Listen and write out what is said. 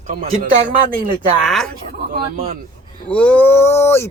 ข้าวมัน จินแตงบ้านเองเลยจ๋า โดเรมอน โอ้ย